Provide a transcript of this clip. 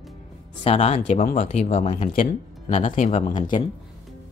Sau đó anh chị bấm vào thêm vào màn hình chính là nó thêm vào màn hình chính.